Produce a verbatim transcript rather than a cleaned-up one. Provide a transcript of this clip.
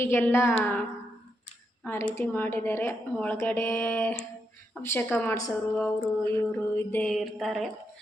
ಈಗೆಲ್ಲ ಆ ರೀತಿ ಮಾಡಿದ್ದಾರೆ. ಒಳಗಡೆ ಅಭಿಷೇಕ ಮಾಡಿಸೋರು ಅವರು ಇವರು ಇದ್ದೇ ಇರ್ತಾರೆ.